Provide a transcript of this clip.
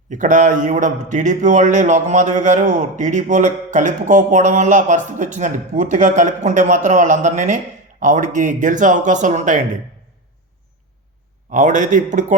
ఇక్కడ ఈవిడ టీడీపీ వాళ్ళే, లోకమాధవి గారు టీడీపీ వాళ్ళు కలుపుకోకపోవడం వల్ల ఆ పరిస్థితి వచ్చిందండి. పూర్తిగా కలుపుకుంటే మాత్రం వాళ్ళందరినీ ఆవిడకి గెలిచే అవకాశాలు ఉంటాయండి. ఆవిడైతే ఇప్పుడు.